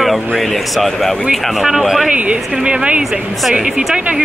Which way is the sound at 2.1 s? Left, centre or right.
Right.